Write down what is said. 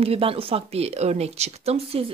Gibi ben ufak bir örnek çıktım. Siz